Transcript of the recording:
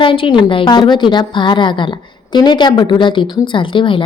निंदा पार्वतीला फार राग आला. तिने त्या बटूला तिथून चालते व्हायला.